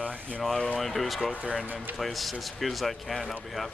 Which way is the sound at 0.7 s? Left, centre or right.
Centre.